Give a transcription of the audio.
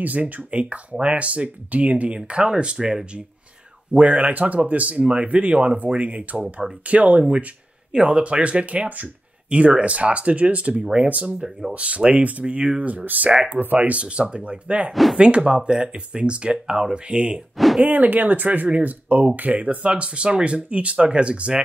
Into a classic D&D encounter strategy where, and I talked about this in my video on avoiding a total party kill, in which, you know, the players get captured, either as hostages to be ransomed, or, you know, slaves to be used, or sacrificed, or something like that. Think about that if things get out of hand. And again, the treasure in here is okay. The thugs, for some reason, each thug has exactly